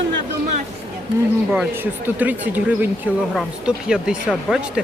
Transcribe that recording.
Домашня. Бачу, 130 гривень кілограм, 150, бачите?